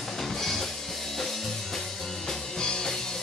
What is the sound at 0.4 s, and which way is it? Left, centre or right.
Music, centre.